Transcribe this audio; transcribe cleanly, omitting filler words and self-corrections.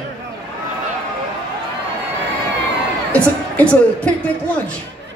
It's a picnic lunch.